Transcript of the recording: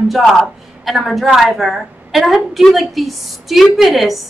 job, and I'm a driver, and I had to do like the stupidest.